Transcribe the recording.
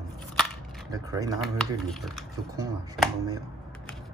这壳一拿出来，这里边就空了，什么都没有。